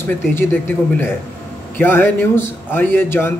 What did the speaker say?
में तेजी देखने को मिले है। क्या है न्यूज़, आइए जान।